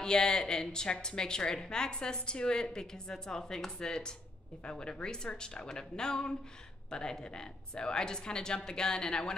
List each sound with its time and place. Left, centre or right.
0.0 s a woman's voice: centre